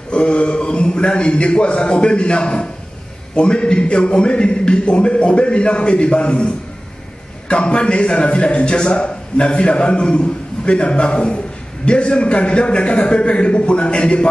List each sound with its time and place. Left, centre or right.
0.1 s a man's voice: left